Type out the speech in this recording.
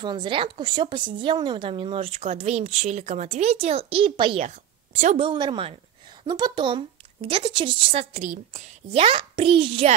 Зарядку, все, посидел в нем там немножечко, двоим челикам ответил и поехал. Все было нормально. Но потом, где-то через часа 3, я приезжаю.